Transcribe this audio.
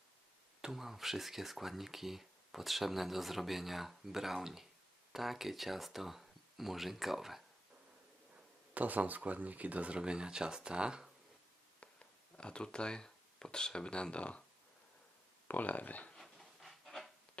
Tu mam wszystkie składniki potrzebne do zrobienia brownie. Takie ciasto murzynkowe. To są składniki do zrobienia ciasta, a tutaj potrzebne do polewy.